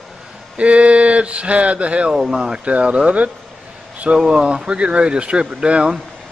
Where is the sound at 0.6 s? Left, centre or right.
Right.